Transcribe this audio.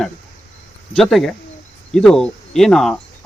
ಆಗುತ್ತೆ. ಜೊತೆಗೆ ಇದು ಏನು.